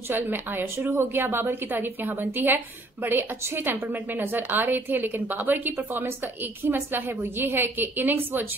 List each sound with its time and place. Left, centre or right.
0.1 s a woman's voice: right